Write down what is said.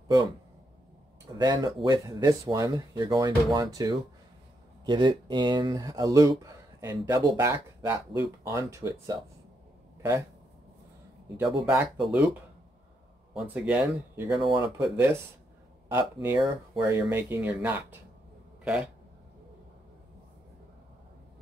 Boom. Then with this one, you're going to want to get it in a loop and double back that loop onto itself. Okay? You double back the loop. Once again, you're going to want to put this up near where you're making your knot. Okay?